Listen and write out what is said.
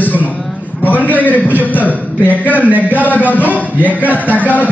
చేసుకున్నాం. పవన్ కళ్యాణ్ గారు ఎప్పుడు చెప్తారు, ఎక్కడ నెగ్గాలో కాదు ఎక్కడ తగ్గాలో.